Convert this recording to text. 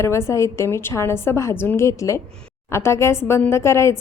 सर्व साहित्य मी छान असं भाजून घेतलं आहे. आता गॅस बंद करायचा.